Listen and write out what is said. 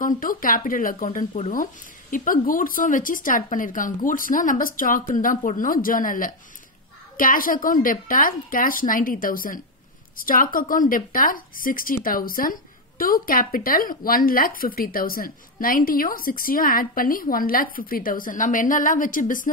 Account to capital அக்கௌண்ட்னு போடுவோம். இப்போ கூட்ஸும் வச்சு ஸ்டார்ட் பண்ணிருக்காங்க. கூட்ஸ்னா நம்ம ஸ்டாக்னு தான் போடணும் ஜேர்னல்ல. Cash account debtor cash 90,000, stock account debtor 60,000, to capital 1,50,000. 90யும் 60யும் add பண்ணி 1,50,000. நம்ம என்னெல்லாம் வச்சு பிசினஸ்.